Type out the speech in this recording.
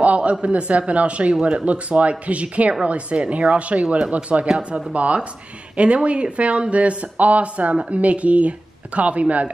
I'll open this up and I'll show you what it looks like because you can't really see it in here. I'll show you what it looks like outside the box. And then we found this awesome Mickey coffee mug.